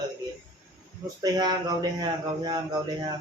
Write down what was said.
लागली. नुसतं ह्या अंगावल्या, ह्या अंगाव, ह्या अंगावल्या, ह्या.